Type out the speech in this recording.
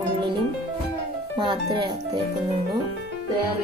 ഉള്ളിലും മാത്രമേ തേക്കുന്നുള്ളൂ.